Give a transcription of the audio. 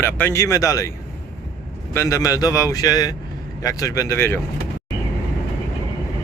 Dobra, pędzimy dalej. Będę meldował się, jak coś będę wiedział.